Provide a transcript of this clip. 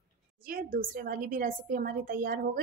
ये दूसरे वाली भी रेसिपी हमारी तैयार हो गई।